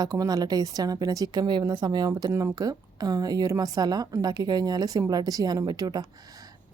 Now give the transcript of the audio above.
ആക്കുമ്പോൾ നല്ല ടേസ്റ്റാണ്. പിന്നെ ചിക്കൻ വേവുന്ന സമയമാകുമ്പോഴത്തേനും നമുക്ക് ഈ ഒരു മസാല ഉണ്ടാക്കി കഴിഞ്ഞാൽ സിമ്പിളായിട്ട് ചെയ്യാനും പറ്റും കേട്ടോ.